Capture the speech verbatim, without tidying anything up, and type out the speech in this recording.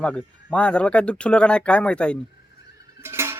मागं. मांजराला काय दूध ठेवलं का नाही काय माहित आहे.